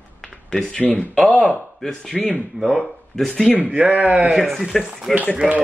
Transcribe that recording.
The stream. Oh, the stream. No. The steam. Yes. You can see the steam. Let's go.